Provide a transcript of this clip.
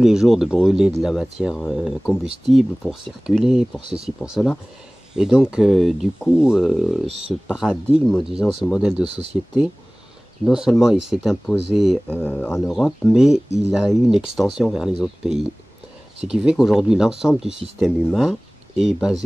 Les jours de brûler de la matière combustible pour circuler, pour ceci, pour cela. Et donc, du coup, ce paradigme, disons, ce modèle de société, non seulement il s'est imposé en Europe, mais il a eu une extension vers les autres pays. Ce qui fait qu'aujourd'hui, l'ensemble du système humain est basé